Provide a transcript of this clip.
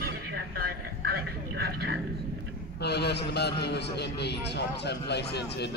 If you have 9, and Alex, you have 10. Now we go to the man who was in the top 10 places in